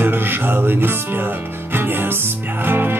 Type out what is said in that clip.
Державы не спят, не спят.